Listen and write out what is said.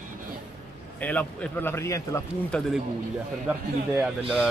È praticamente la punta delle guglie, per darti l'idea del